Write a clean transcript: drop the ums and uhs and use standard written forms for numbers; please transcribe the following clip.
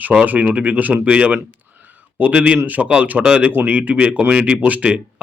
সরাসরি নোটিফিকেশন পেয়ে যাবেন। প্রতিদিন সকাল 6টায় দেখুন ইউটিউবে কমিউনিটি পোস্টে।